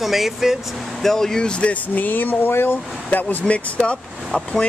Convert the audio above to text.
Some aphids, they'll use this neem oil that was mixed up. A plant.